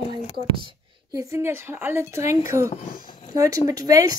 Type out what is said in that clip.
Oh mein Gott, hier sind ja schon alle Tränke. Leute, mit welchem